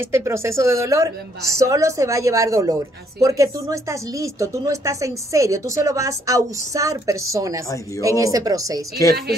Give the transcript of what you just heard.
Este proceso de dolor solo se va a llevar dolor, porque tú no estás listo, tú no estás en serio, tú solo vas a usar personas en ese proceso. Y la